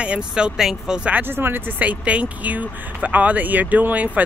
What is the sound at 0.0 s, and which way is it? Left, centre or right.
Speech, centre.